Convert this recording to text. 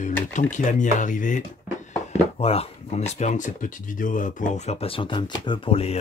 Le temps qu'il a mis à arriver. Voilà, en espérant que cette petite vidéo va pouvoir vous faire patienter un petit peu pour les